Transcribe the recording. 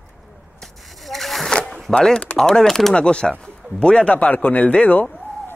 ¿Vale? Ahora voy a hacer una cosa. Voy a tapar con el dedo.